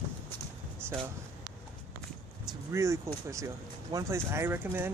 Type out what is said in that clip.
So it's a really cool place to go. One place I recommend